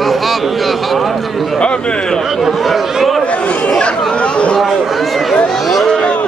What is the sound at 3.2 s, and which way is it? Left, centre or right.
Chatter, left.